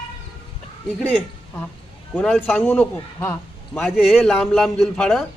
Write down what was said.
इकडे ये. हा. कोणाला सांगू नको. हा. माझे हे लांब लांब जुलफाड.